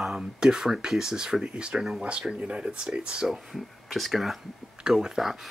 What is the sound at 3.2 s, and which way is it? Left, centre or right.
Speech, centre.